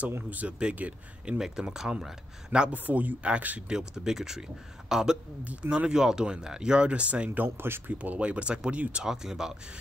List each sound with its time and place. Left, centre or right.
0.3 s speech: right
1.4 s speech: centre
2.7 s speech: right
3.7 s speech: centre
5.4 s speech: right
7.2 s speech: right
8.0 s speech: right
9.0 s speech: centre